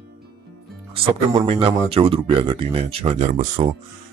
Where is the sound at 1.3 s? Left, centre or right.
Centre.